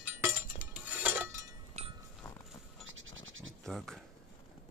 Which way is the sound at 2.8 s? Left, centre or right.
Right.